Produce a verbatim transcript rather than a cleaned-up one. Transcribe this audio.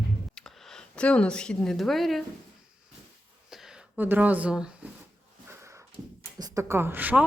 Це у нас вхідні двері. Одразу ось така шафа.